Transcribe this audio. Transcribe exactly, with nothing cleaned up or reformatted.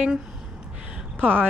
Pause.